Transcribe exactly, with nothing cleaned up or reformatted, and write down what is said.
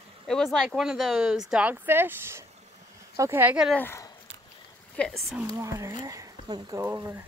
It was like one of those dogfish. Okay, I gotta get some water. I'm gonna go over.